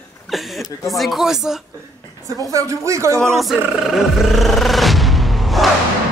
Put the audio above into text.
C'est quoi ça? C'est pour faire du bruit quand il roule. Comme à l'ancienne.